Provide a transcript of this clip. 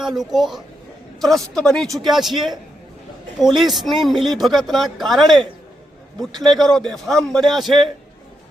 લોકો ત્રસ્ત બની ચૂક્યા છીએ. પોલીસની મિલીભગતના કારણે બુટલેગરો બેફામ બન્યા છે.